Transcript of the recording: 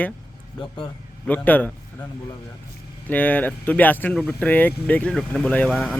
Doctor. Doctor. બધાને બોલાવ્યા. એટલે તું બી આસિસ્ટન્ટ ડૉક્ટર, એક બે કેટલા ડૉક્ટરને બોલાવ્યા?